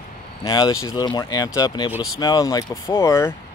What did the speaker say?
Now that she's a little more amped up and able to smell, and like before,